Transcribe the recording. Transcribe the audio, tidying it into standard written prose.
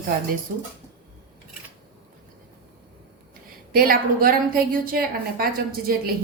થવા દેશું. તેલ આપણું ગરમ થઈ ગયું છે અને 5 ચમચી જેટલી.